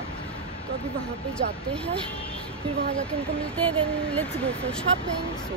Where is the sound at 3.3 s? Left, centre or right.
Centre.